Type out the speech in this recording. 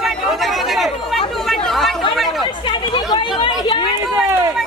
Strategy going on here.